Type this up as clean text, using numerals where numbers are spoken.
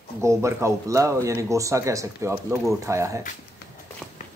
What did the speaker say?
गोबर का उपला यानी गोसा कह सकते हो आप लोग, वो उठाया है।